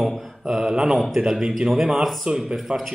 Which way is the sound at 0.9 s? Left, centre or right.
Centre.